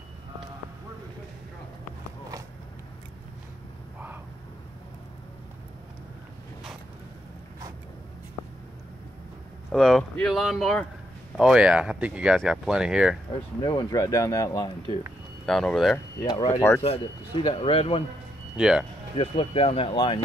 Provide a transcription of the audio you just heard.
Where do we put the truck? Wow. Hello. Need a lawnmower? Oh yeah, I think you guys got plenty here. There's some new ones right down that line too. Down over there? Yeah, right inside it. You see that red one? Yeah. Just look down that line.